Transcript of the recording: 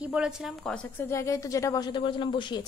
কি বলেছিলাম? কস এক্সের জায়গায় তো যেটা বসাতে বলেছিলাম বসিয়েছি।